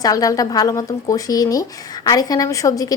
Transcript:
চাল ডালটা ভালো মতন কষিয়ে নিই। আর এখানে আমি সবজি।